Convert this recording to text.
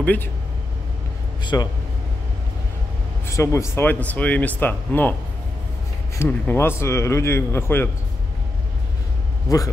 Убить, все. Все будет вставать на свои места. Но у нас люди находят выход.